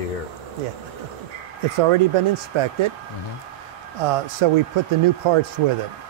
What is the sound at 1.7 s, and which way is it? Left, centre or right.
Speech, right.